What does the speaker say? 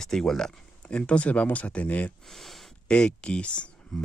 Esta igualdad. Entonces vamos a tener x.